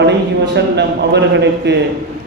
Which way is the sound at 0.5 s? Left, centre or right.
Right.